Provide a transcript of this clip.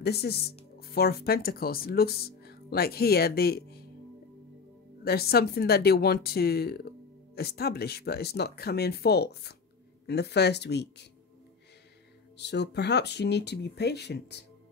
This is Four of Pentacles. It looks like here there's something that they want to establish, but it's not coming forth in the first week. So perhaps you need to be patient.